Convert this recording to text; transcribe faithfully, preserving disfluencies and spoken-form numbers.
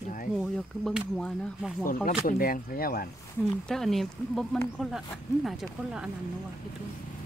อยากหูอยากเบิ่งหัวนะว่าหัว ต้น เขาจะเป็น ลำต้นแดงพญาหวาน อืมแต่อันนี้บ่มันคนละน่าจะคนละอันนั้นนะว่ะพี่ทุน